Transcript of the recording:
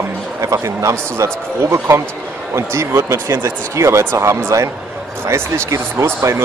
einfach den Namenszusatz Pro bekommt und die wird mit 64 GB zu haben sein. Preislich geht es los bei nur